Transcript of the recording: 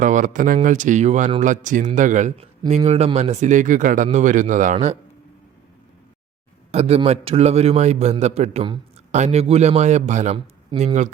പ്രവർത്തനങ്ങൾ ചെയ്യുവാനുള്ള ചിന്തകൾ നിങ്ങളുടെ മനസ്സിലേക്ക് കടന്നു വരുന്നതാണ്. അത് മറ്റുള്ളവരുമായി ബന്ധപ്പെട്ടും അനുകൂലമായ ഫലം നിങ്ങൾക്ക്.